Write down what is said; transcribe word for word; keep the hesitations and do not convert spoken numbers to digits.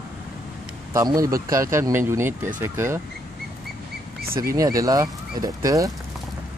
Pertama dibekalkan main unit P X Tracker. Seri ni adalah adapter.